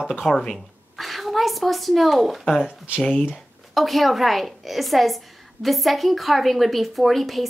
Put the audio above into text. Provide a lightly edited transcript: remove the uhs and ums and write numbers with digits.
The carving. How am I supposed to know? Jade. Okay, all right. It says the second carving would be 40 pesos.